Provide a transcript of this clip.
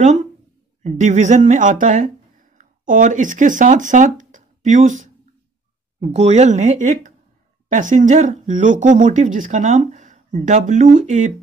Division में आता है। और इसके साथ साथ पीयूष गोयल ने एक पैसेंजर लोकोमोटिव जिसका नाम WAP